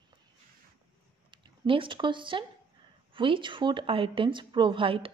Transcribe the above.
Next question, which food items provide